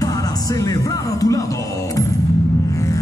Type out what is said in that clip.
Para celebrar a tu lado.